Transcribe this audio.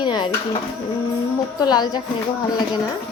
না আর কি, মোক তো লাল চা খানিকও ভালো লাগে না।